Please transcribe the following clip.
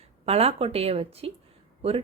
பலாக்கொட்டையை வச்சு ஒரு